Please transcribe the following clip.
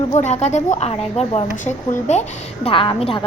ঢাকা দেবো, আর একবার বরমশাই খুলবে, আমি ঢাকা।